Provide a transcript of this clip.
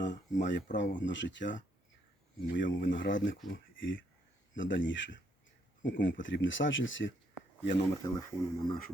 Має право на життя в моєму винограднику і на дальніше. Ну, кому потрібні саджанці, є номер телефону на нашу.